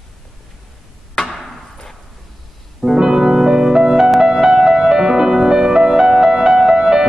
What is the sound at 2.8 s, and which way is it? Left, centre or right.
Music, centre.